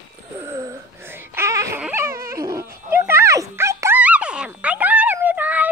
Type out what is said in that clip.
You guys, I got him! I got him, you guys!